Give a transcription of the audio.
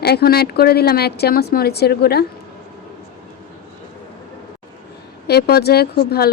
এখন অ্যাড করে দিলাম 1 চামচ মরিচের গুঁড়া। এ পর্যায়ে খুব ভালো